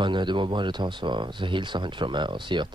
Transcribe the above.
Du må bare ta så hilse han fra meg og si at.